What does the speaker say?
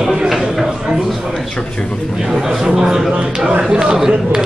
Чё к тебе?